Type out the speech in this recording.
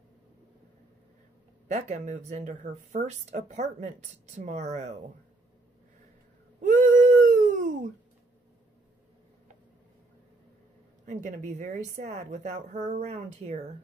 Becca moves into her first apartment tomorrow. Woo! I'm going to be very sad without her around here.